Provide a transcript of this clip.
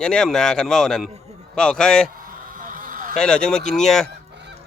อย่าแนมหน้าคันเว้านั่นเว้าใคร ใครแล้วจังมากินเงีย